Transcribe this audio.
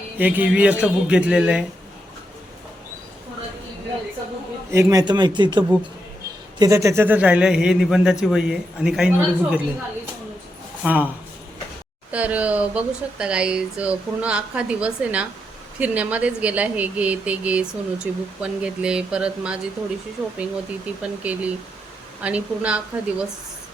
एक EVSचं बुक घेतलेलं आहे, एक मॅथमॅटिक्सचं बुक, ते तर त्याच्यातच राहिलं आहे. हे निबंधाची वही आहे आणि काही नोटबुक घेतले. हां. तर बघू शकता गाईज, पूर्ण अख्खा दिवस आहे ना फिरण्यामध्येच गेला. हे घे, ते घे, सोनूची बुक पण घेतले, परत माझी थोडीशी शॉपिंग होती ती पण केली आणि पूर्ण अख्खा दिवस.